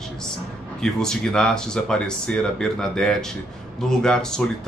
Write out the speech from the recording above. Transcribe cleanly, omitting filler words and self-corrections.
Que vos dignastes aparecer a Bernadette no lugar solitário.